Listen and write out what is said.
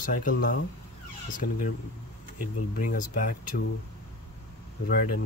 Cycle now. It will bring us back to red and